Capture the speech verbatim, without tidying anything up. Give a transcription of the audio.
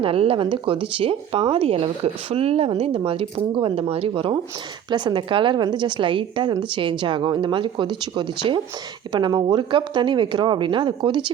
நல்லா வந்து கொதித்து பாதி அளவுக்கு ஃபுல்லாக வந்து இந்த மாதிரி பொங்கு வந்த மாதிரி வரும். ப்ளஸ் அந்த கலர் வந்து ஜஸ்ட் லைட்டாக வந்து சேஞ்ச் ஆகும். இந்த மாதிரி கொதித்து கொதித்து இப்போ நம்ம ஒரு கப் தண்ணி வைக்கிறோம் அப்படின்னா அது கொதித்து.